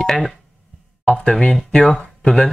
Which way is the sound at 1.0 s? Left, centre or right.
Left.